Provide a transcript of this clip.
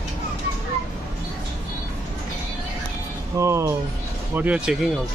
Oh, what you are checking out?